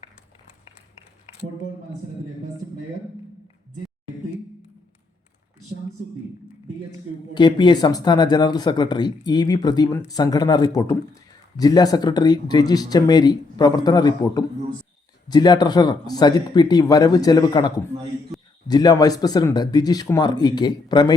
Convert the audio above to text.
Football മത്സരത്തിലെ best player Shamsuddin DHQ. KPA സംസ്ഥാന general secretary EV Pradeepan സംഘടനാ റിപ്പോർട്ടും ജില്ലാ സെക്രട്ടറി രജീഷ് ചെമ്മേരി പ്രവർത്തന റിപ്പോർട്ടും ജില്ലാ treasurer Sajith PT വരവ് ചെലവ് കണക്കും ജില്ലാ vice president Dijeesh Kumar EK പ്രമേയ.